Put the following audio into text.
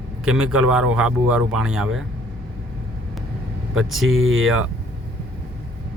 કેમિકલવાળું, સાબુવાળું પાણી આવે. પછી.